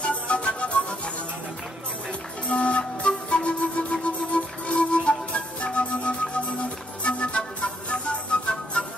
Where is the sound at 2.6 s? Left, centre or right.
Left.